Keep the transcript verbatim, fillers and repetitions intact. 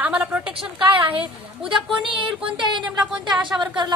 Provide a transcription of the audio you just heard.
आम्हाला प्रोटेक्शन काय आहे? उद्या कोणी येईल, कोणत्या एएनएमला, कोणत्या आशा वर्करला.